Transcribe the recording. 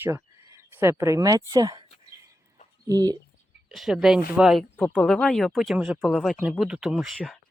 Що все прийметься. І ще день-два пополиваю, а потім вже поливати не буду, тому що.